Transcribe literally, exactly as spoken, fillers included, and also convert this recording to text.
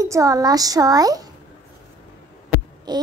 জলাশয়।